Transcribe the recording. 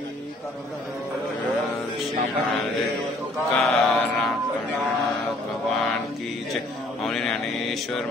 श्री तुकाराम भगवान की जय. माऊली ज्ञानेश्वर.